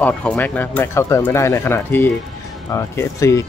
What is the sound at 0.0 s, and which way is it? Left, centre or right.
Speech, centre.